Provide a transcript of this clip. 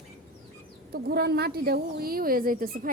তো ঘুরান মাটিটা ই হয়ে যাইতেছে।